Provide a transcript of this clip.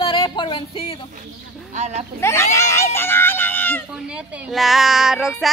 Daré por vencido. A la primera. La Roxana.